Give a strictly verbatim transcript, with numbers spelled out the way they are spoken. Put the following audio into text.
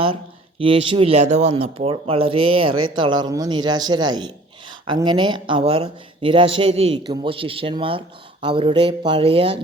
യേശുവില്ലാതെ വന്നപ്പോൾ വളരെയേറെ തളർന്ന് നിരാശരായി. അങ്ങനെ അവർ നിരാശരായിരിക്കുമ്പോൾ ശിഷ്യന്മാർ അവരുടെ പഴയ.